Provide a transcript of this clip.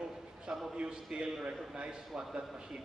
Some of you still recognize what that machine